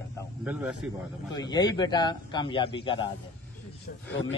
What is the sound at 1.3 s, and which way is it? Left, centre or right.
A man's voice, centre.